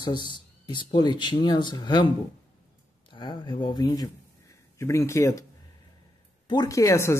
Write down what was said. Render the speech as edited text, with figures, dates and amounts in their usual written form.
Essas espoletinhas Rambo, tá? Revolvinho de brinquedo. Por que essas